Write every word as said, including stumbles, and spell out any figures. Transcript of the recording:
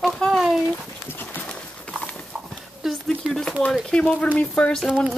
Oh, hi. This is the cutest one. It came over to me first and wouldn't